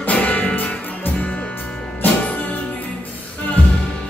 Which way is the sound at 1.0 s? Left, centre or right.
Left.